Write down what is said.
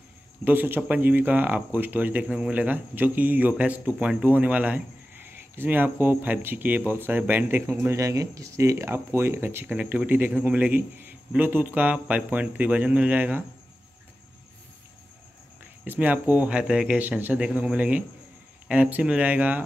256 GB का आपको storage देखने को मिलेगा, जो कि UFS 2.2 होने वाला है। इसमें आपको 5G के बहुत सारे बैंड देखने को मिल जाएंगे, जिससे आपको एक अच्छी कनेक्टिविटी देखने को मिलेगी। ब्लूटूथ का 5.3 वर्जन मिल जाएगा। इसमें आपको हर तरह के सेंसर देखने को मिलेंगे, NFC मिल जाएगा।